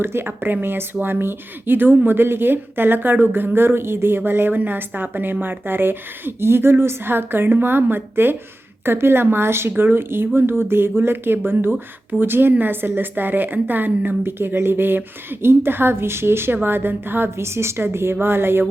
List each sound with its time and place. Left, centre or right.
0.0 s speech: right